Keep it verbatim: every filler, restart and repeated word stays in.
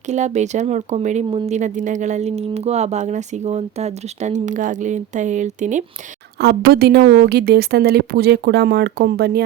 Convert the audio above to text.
ಸಿಕ್ಕಿಲ್ಲ, ಬೇಜಾರು ಮಾಡ್ಕೊಬೇಡಿ. ಮುಂದಿನ ದಿನಗಳಲ್ಲಿ ನಿಮಗೂ ಆ ಬಾಗಿನ ಸಿಗುವಂಥ ಅದೃಷ್ಟ ನಿಮಗಾಗಲಿ ಅಂತ ಹೇಳ್ತೀನಿ. ಹಬ್ಬದ ದಿನ ಹೋಗಿ ದೇವಸ್ಥಾನದಲ್ಲಿ ಪೂಜೆ ಕೂಡ ಮಾಡ್ಕೊಂಬನ್ನಿ.